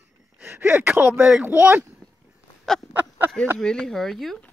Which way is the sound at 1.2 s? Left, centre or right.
Centre.